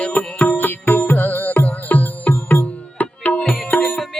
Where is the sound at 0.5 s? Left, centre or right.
Left.